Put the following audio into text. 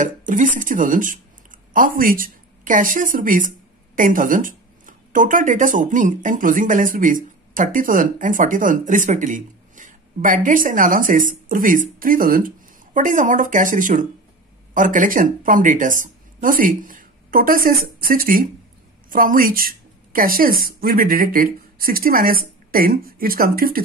Rupees 60,000, of which cash sales rupees 10,000, total debtors opening and closing balance rupees 30,000 and 40,000 respectively. Bad debts and allowances rupees 3,000. What is the amount of cash issued or collection from debtors? Now see, total sales 60, from which cash sales will be deducted. 60 minus 10, it's come 50.